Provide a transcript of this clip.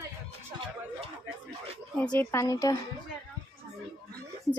এই যে পানিটা।